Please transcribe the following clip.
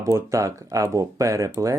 Або так, або переплет.